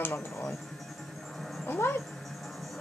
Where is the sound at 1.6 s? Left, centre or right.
Left.